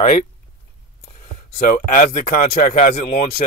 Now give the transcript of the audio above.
Right? So as the contract hasn't launched